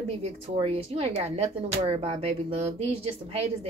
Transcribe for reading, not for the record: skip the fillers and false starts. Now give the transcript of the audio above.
Be victorious. You ain't got nothing to worry about, baby love. These just some haters.